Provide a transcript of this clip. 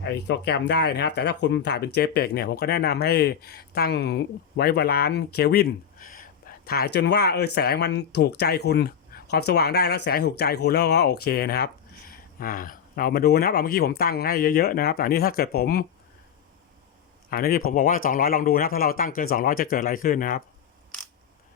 ไอ้โปรแกรมได้นะครับ แต่ถ้าคุณถ่ายเป็น JPEG เนี่ยผมก็แนะนำให้ตั้ง white balance เคลวิน ถ่ายจนว่าเออแสงมันถูกใจคุณ ความสว่างได้แล้วแสงถูกใจคุณแล้วก็โอเคนะครับ เรามาดูนะครับเมื่อกี้ผมตั้งให้เยอะๆนะครับแต่นี้ถ้าเกิดผม นี่ผมบอกว่า 200 ลองดูนะครับ ถ้าเราตั้งเกิน 200 จะเกิดอะไรขึ้นนะครับ